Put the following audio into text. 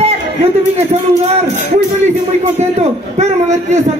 Yo te vine a saludar, muy feliz y muy contento, pero me metí.